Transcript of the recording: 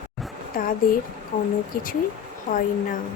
তাদের কোনো কিছুই হয় না।